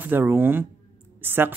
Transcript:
The room، سقف.